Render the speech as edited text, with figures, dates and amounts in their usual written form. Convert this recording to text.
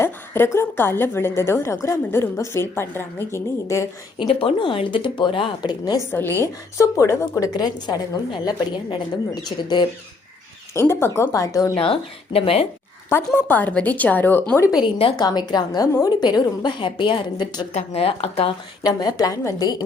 ரகுராம் காலில் விழுந்ததும் ரகுராம் வந்து ரொம்ப ஃபீல் பண்ணுறாங்க. என்ன இது, இந்த பொண்ணு அழுதுட்டு போகிறா அப்படின்னு சொல்லி. ஸோ புடவை கொடுக்குற சடங்கும் நல்லபடியாக நடந்து முடிச்சிருது. இந்த பக்கம் பார்த்தோன்னா நம்ம பத்மா, பார்வதி, சாரு மூணு பேரையும் தான் காமிக்கிறாங்க. மூணு பேரும் ரொம்ப ஹாப்பியாக இருந்துட்டு இருக்காங்க. அக்கா, நம்ம பிளான் வந்து